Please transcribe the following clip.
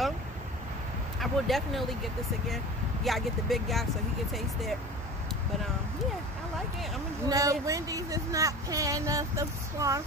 I will definitely get this again. Yeah, I get the big guy so he can taste it. But yeah, I like it. I'm enjoying it. Wendy's is not paying us to sponsor.